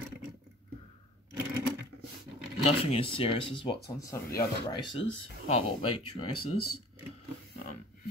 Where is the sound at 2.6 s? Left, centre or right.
Left.